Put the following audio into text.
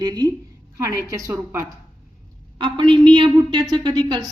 खाण्याच्या स्वरूपात. मी या भुट्ट्याचं कधी.